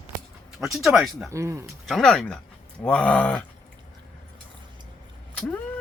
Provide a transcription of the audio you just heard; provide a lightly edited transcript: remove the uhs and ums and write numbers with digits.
아, 진짜 맛있습니다. 장난 아닙니다. 와.